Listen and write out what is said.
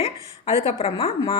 அதுக்கப்புறமா.